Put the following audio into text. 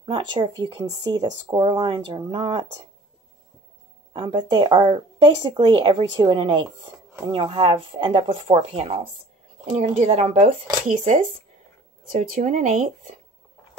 I'm not sure if you can see the score lines or not, but they are basically every 2 1/8, and you'll end up with 4 panels. And you're going to do that on both pieces. So 2 1/8.